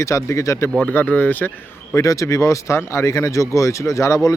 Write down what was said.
চারদিকে চারটে বটগাছ রয়েছে, ওইটা হচ্ছে বিবাহ স্থান। আর এখানে যজ্ঞ হয়েছিল। যারা বলো।